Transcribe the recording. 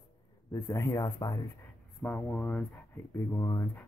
Listen, I hate all spiders. Small ones, I hate big ones.